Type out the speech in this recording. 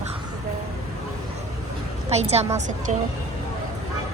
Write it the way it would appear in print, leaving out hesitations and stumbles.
പൈജാമ സെറ്റുകൾ.